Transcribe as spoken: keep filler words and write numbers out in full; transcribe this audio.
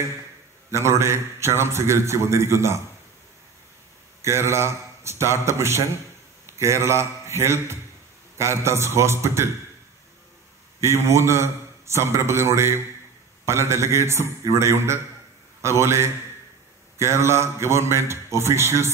ഞങ്ങളുടെ ക്ഷണം സ്വീകരിച്ച് വന്നിരിക്കുന്ന Kerala startup mission, Kerala health, Caritas hospital, ഈ മൂന്ന് സംരംഭകരുടെയും പല ഡെലഗേറ്റ്സും ഇവിടെയുണ്ട്. അതുപോലെ കേരള ഗവൺമെന്റ് ഒഫീഷ്യൽസ്.